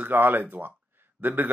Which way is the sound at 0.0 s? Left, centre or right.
Right.